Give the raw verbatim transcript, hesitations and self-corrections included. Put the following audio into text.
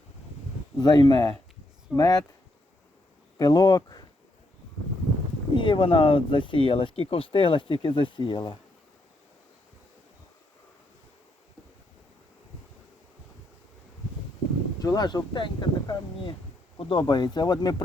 Займе мед, пилок. І вона от засіяла. Скільки встигла, стільки засіяла. Бджола жовтенька, така мені подобається. От ми